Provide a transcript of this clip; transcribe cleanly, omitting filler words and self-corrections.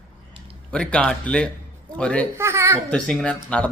ഒരു കാട്ടില് ഒരു മുത്തശ്ശി ഇങ്ങനെ നടന്ന്.